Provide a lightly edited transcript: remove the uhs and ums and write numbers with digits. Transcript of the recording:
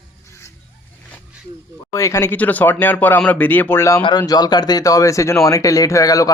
তো এখানে কিছুটা শর্ট নেওয়ার পর আমরা বেরিয়ে পড়লাম, কারণ জল কাটতে যেতে হবে, সেই জন্য অনেকটা লেট হয়ে গেল।